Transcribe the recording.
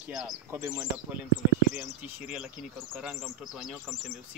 Ya Kobe mwenda pole, mtunga sheria, mtii sheria, lakini karukaranga, mtoto wa nyoka, mtembe usiku.